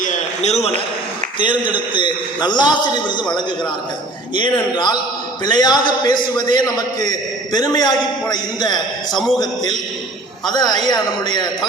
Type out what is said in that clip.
நிறுவனர் தேர்ந்தெடுத்து நல்லாசிரியர் விருது வழங்குகிறார்கள். ஏனென்றால் பிழையாக பேசுவதே நமக்கு பெருமையாகி போன இந்த சமூகத்தில், அதை ஐயா நம்முடைய.